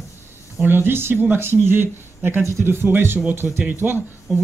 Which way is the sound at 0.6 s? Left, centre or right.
Right.